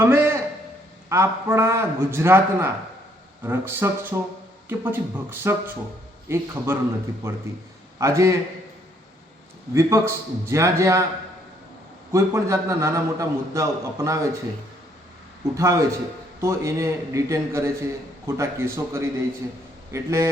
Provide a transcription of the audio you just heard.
તમે આપણા ગુજરાતના રક્ષક છો કે પછી ભક્ષક છો એ ખબર નથી પડતી. આજે વિપક્ષ જ્યાં જ્યાં કોઈ પણ જાતના નાના મોટા મુદ્દાઓ અપનાવે છે, ઉઠાવે છે, તો એને ડિટેન કરે છે, ખોટા કેસો કરી દે છે. એટલે.